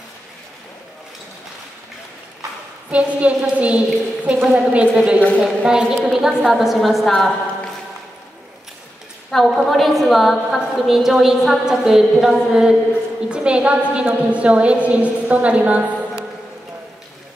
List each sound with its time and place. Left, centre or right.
2.9 s a woman's voice: centre
9.3 s a woman's voice: centre